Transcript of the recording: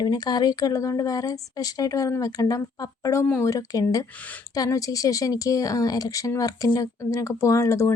പിന്നെ കറിയൊക്കെ ഉള്ളതുകൊണ്ട് വേറെ സ്പെഷ്യലായിട്ട് വേറെ ഒന്നും വെക്കണ്ട. പപ്പടവും മോരൊക്കെ ഉണ്ട്. കാരണം ഉച്ചയ്ക്ക് ശേഷം എനിക്ക് എലക്ഷൻ വർക്കിന്റെ ഇതിനൊക്കെ പോകാനുള്ളത്.